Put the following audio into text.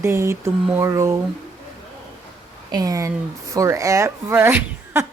Day, tomorrow, and forever.